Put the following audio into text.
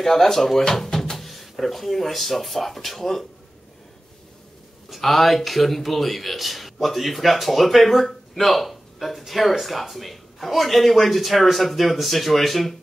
Got that's over with. Better clean myself up. Toilet. I couldn't believe it. What, that you forgot toilet paper? No, that the terrorists got to me. How in any way did terrorists have to do with the situation?